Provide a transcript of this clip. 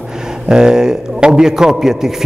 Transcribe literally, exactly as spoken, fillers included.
Obie kopie tych